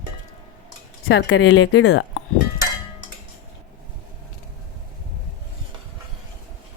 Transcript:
ശർക്കരയിലേക്ക് ഇടുക.